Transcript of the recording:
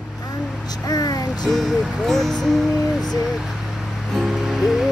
I'm trying to record some music.